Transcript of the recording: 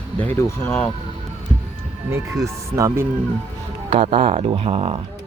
เดี๋ยวให้ดูข้างนอก นี่คือสนามบินกาตาร์โดฮา